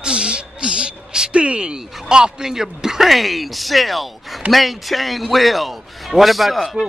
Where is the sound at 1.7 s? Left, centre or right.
Centre.